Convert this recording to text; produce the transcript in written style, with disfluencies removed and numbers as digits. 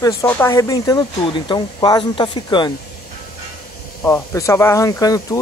O pessoal tá arrebentando tudo, então quase não tá ficando. Ó, o pessoal vai arrancando tudo.